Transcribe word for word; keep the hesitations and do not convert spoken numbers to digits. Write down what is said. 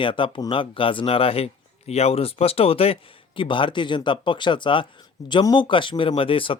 आता पुन्हा गाजणार आहे. यावरून स्पष्ट होतंय की भारतीय जनता पक्षाचा जम्मू काश्मीरमध्ये सत्ता.